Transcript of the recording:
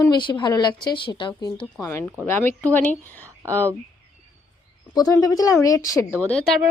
বেশি ভালো লাগছে সেটাও কিন্তু কমেন্ট করবে। আমি একটুখানি প্রথমে ভেবেছিলাম রেড শেড দেবো, তারপর।